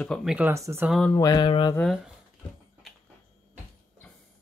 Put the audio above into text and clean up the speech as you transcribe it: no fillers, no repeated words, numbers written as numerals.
I put my glasses on, where are they?